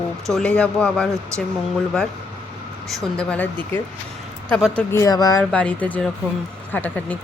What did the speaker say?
চলে যাব আবার হচ্ছে মঙ্গলবার সন্ধেবেলার দিকে। তারপর তো গিয়ে আবার বাড়িতে যেরকম খাটাখাটনি।